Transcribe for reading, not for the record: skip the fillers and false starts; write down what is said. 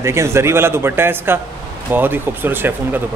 देखें जरी वाला दुपट्टा है इसका, बहुत ही खूबसूरत शेफून का दुपट्टा।